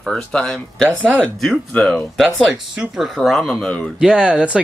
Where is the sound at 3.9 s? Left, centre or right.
Centre.